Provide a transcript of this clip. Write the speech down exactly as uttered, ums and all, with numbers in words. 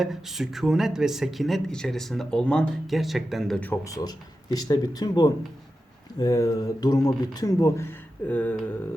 Sükunet ve sekinet içerisinde olman gerçekten de çok zor. İşte bütün bu e, durumu, bütün bu e,